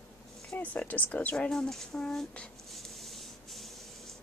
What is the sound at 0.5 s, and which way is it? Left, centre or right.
Speech, left.